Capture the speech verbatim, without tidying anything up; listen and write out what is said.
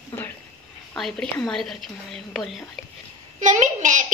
आई बड़ी हमारे घर के मामले में बोलने वाली। मम्मी मैं।